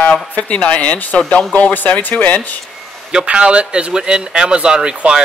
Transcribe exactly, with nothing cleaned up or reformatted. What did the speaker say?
Have fifty-nine inch, so don't go over seventy-two inch. Your pallet is within Amazon required.